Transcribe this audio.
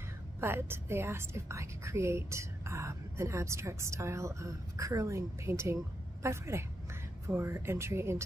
But they asked if I could create an abstract style of curling painting by Friday for entry into